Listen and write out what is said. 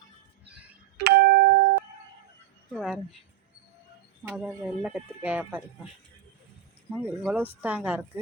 பாருங்க, மொதல் வெள்ளை கத்திரிக்காயை பறிப்பேன். நாங்கள் இவ்வளோ ஸ்ட்ராங்காக இருக்குது.